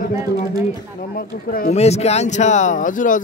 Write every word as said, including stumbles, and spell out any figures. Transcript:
उमेश कान्छा, हजुर हजुर।